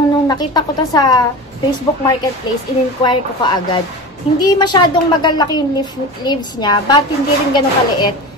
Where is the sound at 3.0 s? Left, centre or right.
Centre.